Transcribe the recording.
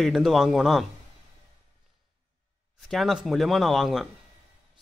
கிட்டேருந்து வாங்குவேன்னா ஸ்கேன்எஃப் மூலியமாக நான் வாங்குவேன்.